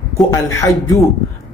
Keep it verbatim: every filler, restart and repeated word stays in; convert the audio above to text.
Ko alhajju.